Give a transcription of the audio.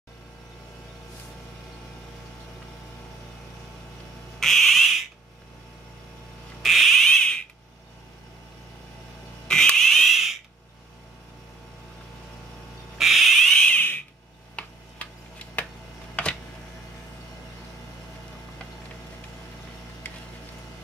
(no speech)